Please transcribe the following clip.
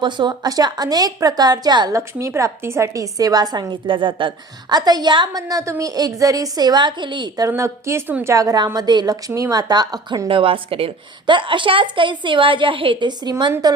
असो, अशा अनेक प्रकारच्या लक्ष्मी प्राप्तीसाठी सेवा सांगितल्या जातात. आता यामधनं तुम्ही एक जरी सेवा केली तर नक्कीच तुमच्या घरामध्ये लक्ष्मी माता अखंड वास करेल. तर अशाच काही सेवा ज्या आहेत ते श्रीमंत.